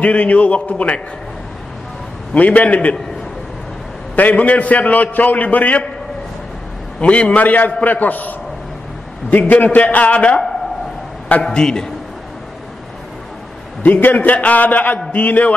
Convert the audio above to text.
Jëriñoo waxtu bu nekk muy benn mbir. Tey bu ngeen seetloo coow li bëri yépp muy mariage précoce, diggante aada ak diine, diggante aada ak diine.